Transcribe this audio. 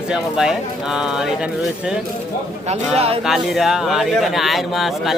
আমার ভাই। আর এখানে রয়েছে কালিরা, আর এখানে আয়ের মাছ।